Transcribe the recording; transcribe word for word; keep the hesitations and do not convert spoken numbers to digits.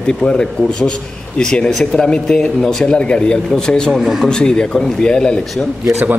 Tipo de recursos y si en ese trámite no se alargaría el proceso o no coincidiría con el día de la elección. ¿Y hasta cuándo?